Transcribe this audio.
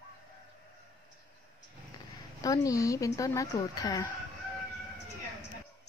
ต้นนี้เป็นต้นมะกรูดค่ะ